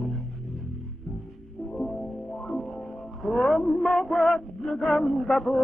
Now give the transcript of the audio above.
Comme faccio cantatore.